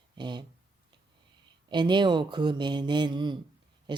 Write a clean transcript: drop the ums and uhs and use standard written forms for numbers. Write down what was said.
예. 에네오그메넨에서.